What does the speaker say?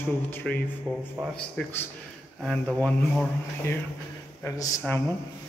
2, 3, 4, 5, 6, and the one more here, that is salmon.